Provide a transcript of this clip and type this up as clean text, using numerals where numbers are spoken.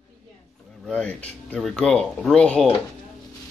All right, there we go. Rojo.